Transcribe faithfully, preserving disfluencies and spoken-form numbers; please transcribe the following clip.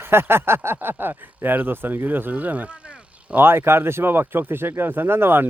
Değerli dostlarım, görüyorsunuz değil mi? Ay kardeşime bak, çok teşekkür ederim. Senden de var.